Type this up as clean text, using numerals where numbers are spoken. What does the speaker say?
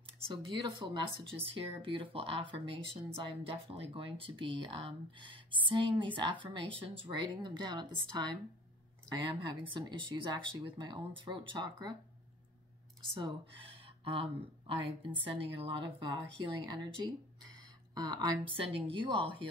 So beautiful messages here, beautiful affirmations. I'm definitely going to be saying these affirmations, writing them down at this time. I am having some issues actually with my own throat chakra. So I've been sending it a lot of healing energy. I'm sending you all healing.